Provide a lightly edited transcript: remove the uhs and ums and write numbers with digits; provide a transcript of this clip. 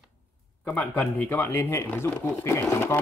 Các bạn cần thì các bạn liên hệ với dụng cụ cây cảnh.com.